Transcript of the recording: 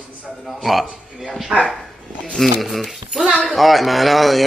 All right. All right. Mm-hmm. All right, man.